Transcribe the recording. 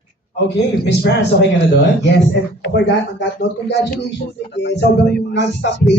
Okay, Miss France, okay ka na doon? Yes, and for that, on that note, congratulations again. Sobrang non-stop.